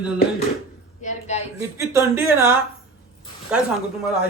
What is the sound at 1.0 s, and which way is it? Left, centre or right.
Speech, left.